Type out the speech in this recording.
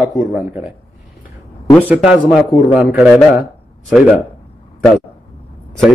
کور وران کړی. اوس چې تا زما کور وران کړی ده، صحیح ده، تا.